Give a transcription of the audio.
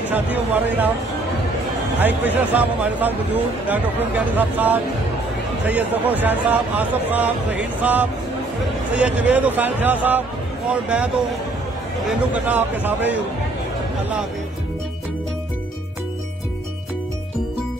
शादी मुबारक जनाब। High commissioner साहब हमारे साथ मौजूद, डॉक्टर खुर्रम कियानी साहब साथ, सैयद ज़फर हुसैन साहब, आसफ साहब, ज़हीर साहब, सैयद जावेद हुसैन शाह साहब और मैं तो रेनू कटा आपके सामने ही हूँ। अल्लाह हाफिज़।